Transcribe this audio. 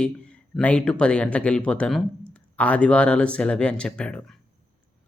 Night 10 గంటలకు వెళ్ళిపోతాను, ఆదివారాలు సెలవే అని చెప్పాడు.